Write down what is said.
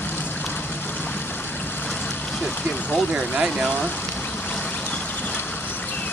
Shit, it's getting cold here at night now, huh?